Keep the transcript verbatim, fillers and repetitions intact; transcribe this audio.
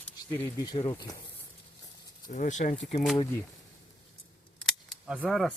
чотири і більше років. Залишаємо тільки молоді. А зараз.